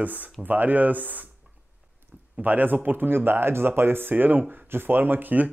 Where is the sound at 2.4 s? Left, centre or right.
Right.